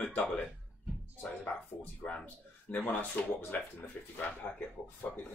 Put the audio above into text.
To double it, so it's about 40 grams. And then when I saw what was left in the 50 gram packet, I thought, fuck it.